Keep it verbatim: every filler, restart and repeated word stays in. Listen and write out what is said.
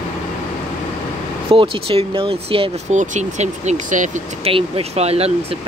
forty-two nine Sierra fourteen Thameslink service to Cambridge via London.